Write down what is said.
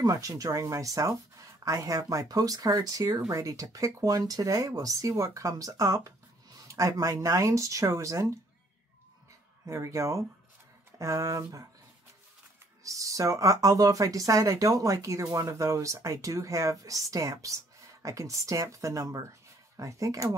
Much enjoying myself. I have my postcards here ready to pick one today. We'll see what comes up. I have my nines chosen. There we go. Although if I decide I don't like either one of those, I do have stamps. I can stamp the number. I think I want